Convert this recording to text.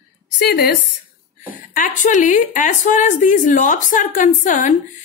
See this. Actually, as far as these lobes are concerned,